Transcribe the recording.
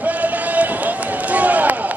Venezuela.